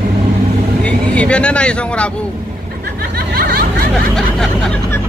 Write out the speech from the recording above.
Ibe ne nahi songora bu?